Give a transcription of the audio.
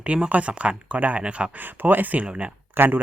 ที่ไม่ค่อยสำคัญก็ได้นะครับ เพราะว่าไอ้สิ่งเหล่านี้การดูแล